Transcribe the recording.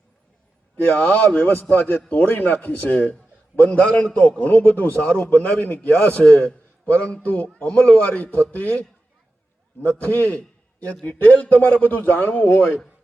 કે આ વ્યવસ્થા જે તોડી નાખી છે, બંધારણ તો ઘણું બધું સારું બનાવીને ગયા છે, પરંતુ અમલવારી થતી નથી. એ ડિટેલ તમારે બધું જાણવું હોય.